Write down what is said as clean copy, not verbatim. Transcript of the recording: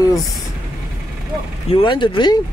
You want to drink?